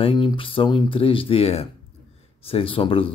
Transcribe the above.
Impressão em 3D. Sem sombra de